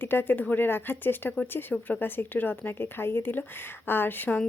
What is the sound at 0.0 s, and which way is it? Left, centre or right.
Speech, left.